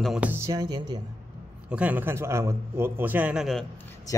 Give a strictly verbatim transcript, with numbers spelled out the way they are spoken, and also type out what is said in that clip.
我只加一点点，我看有没有看出啊？我我我现在那个。